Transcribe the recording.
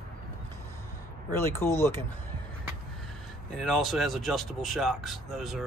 Really cool looking. And it also has adjustable shocks. Those are